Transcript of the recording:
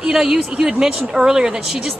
You know, you had mentioned earlier that she just